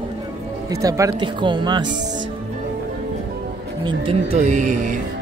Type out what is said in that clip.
Esta parte es como más un intento de